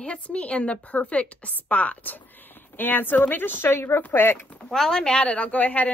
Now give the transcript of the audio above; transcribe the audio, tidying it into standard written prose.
Hits me in the perfect spot. And so let me just show you real quick. While I'm at it, I'll go ahead.